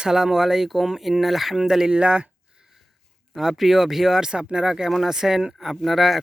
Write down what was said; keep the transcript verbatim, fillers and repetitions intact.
আসসালামু আলাইকুম, ইন্নাল হামদুলিল্লাহ। প্রিয় ভিউয়ার্স, আপনারা কেমন আছেন? আপনারা?